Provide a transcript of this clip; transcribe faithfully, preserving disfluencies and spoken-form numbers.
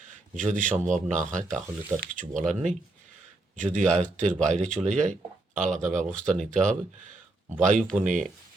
যদি সম্ভব না হয় তাহলে তার কিছু বলার নেই। যদি আয়ত্তের বাইরে চলে যায়, আলাদা ব্যবস্থা নিতে হবে। বায়ুকোণে।